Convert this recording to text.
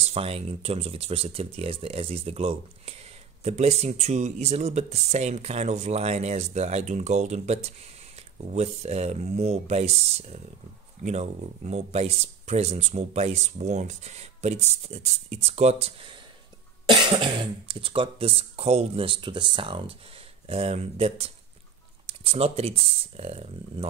Satisfying in terms of its versatility as is the Globe. The Blessing 2 is a little bit the same kind of line as the Idun Golden, but with more bass, you know, more bass presence, more bass warmth. But it's got it's got this coldness to the sound that it's not that it's not.